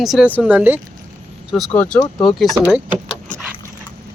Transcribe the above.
Insurance ఉందండి, చూసుకోవచ్చు. టోకీస్ ఉన్నాయి.